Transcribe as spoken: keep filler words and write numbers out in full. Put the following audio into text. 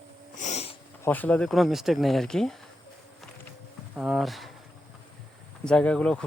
ফসলাদের কোনো মিস্টেক নেই আর কি। আর জায়গাগুলো খুব।